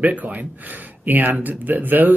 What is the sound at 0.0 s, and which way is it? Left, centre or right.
Speech, right.